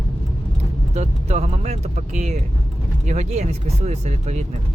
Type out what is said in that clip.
До того моменту, поки його дія не скасується відповідним.